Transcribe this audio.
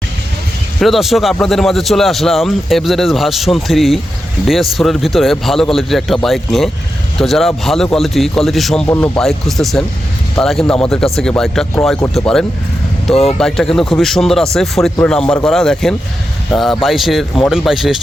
প্রিয় দর্শক, আপনাদের মাঝে চলে আসলাম FZS version 3 BS4-এর ভিতরে ভালো কোয়ালিটির একটা বাইক নিয়ে। তো যারা ভালো কোয়ালিটি সম্পন্ন বাইক খুঁজতেছেন, তারা কিন্তু আমাদের কাছ থেকে বাইকটা ক্রয় করতে পারেন। তো বাইকটা কিন্তু খুবই সুন্দর আছে, ফরিদপুরে নাম্বার করা। দেখেন, 22-এর মডেল, 22-এর।